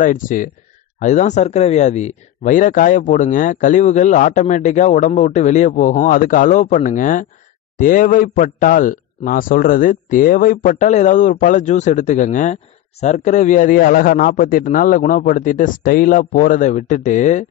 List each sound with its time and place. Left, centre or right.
0.0 s speech: left